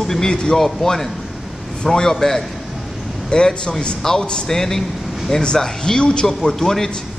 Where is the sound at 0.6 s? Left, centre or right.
Centre.